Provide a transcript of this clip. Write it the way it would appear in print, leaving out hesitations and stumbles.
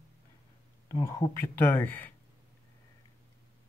Doe een groepje tuig.